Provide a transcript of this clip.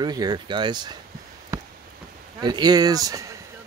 Through here, guys. It is.